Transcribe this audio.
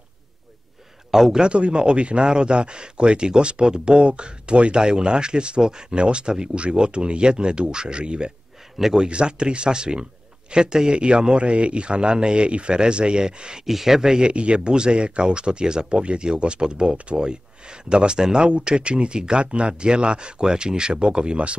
A u gradovima ovih naroda koje ti Gospod Bog tvoj daje u nasljedstvo, ne ostavi u životu ni jedne duše žive, nego ih zatri sasvim, Heteje i Amoreje i Hananeje i Ferezeje i Heveje i Jebuzeje, kao što ti je zapovjedio Gospod Bog tvoj, da vas ne nauče činiti gadna djela koja činiše bogovima svojim.